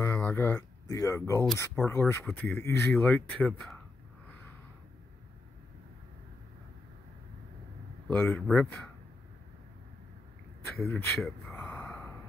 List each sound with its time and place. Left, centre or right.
0.0 s speech: centre
8.1 s speech: centre
10.9 s a sound: centre